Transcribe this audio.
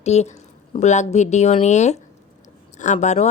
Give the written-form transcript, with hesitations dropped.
একটি blog video নিয়ে আবারও।